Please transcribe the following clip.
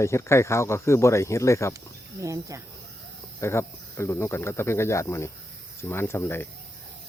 เห็ดไข่ขาวก็คือบ่ได้เห็ดเลยครับ แม่นจ้ะ ไปครับ ไปลุ้นนำกันกับตาเพ็ญกับญาติมื้อนี้สิหมานส่ำใด